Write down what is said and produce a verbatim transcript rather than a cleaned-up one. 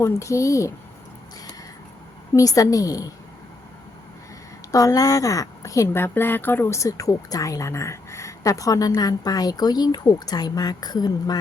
คนที่ มีเสน่ห์ ตอนแรกอะเห็นแวบแรกก็รู้สึกถูกใจแล้วนะ แต่พอนานๆไปก็ยิ่งถูกใจมากขึ้นมาก